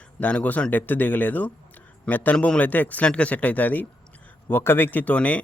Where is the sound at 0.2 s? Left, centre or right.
Left.